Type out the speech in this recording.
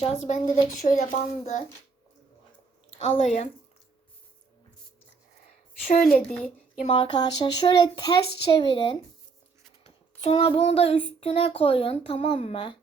Ben direkt şöyle bandı alayım. Şöyle diyeyim arkadaşlar. Şöyle ters çevirin. Sonra bunu da üstüne koyun, tamam mı?